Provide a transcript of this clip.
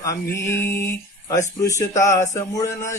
आम्ही अस्पृश्यता समूळ.